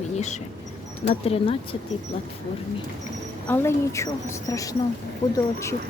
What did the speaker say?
Мені ще на 13-й платформі. Але нічого страшного, буду очікувати.